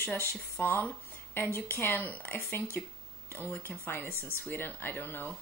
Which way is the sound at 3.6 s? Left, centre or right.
Left.